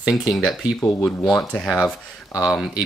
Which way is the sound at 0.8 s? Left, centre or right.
Left.